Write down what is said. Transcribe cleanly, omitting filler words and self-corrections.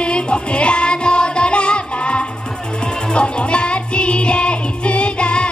僕らのドラマ、この街でいつだ。